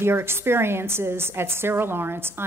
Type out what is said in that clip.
Your experiences at Sarah Lawrence.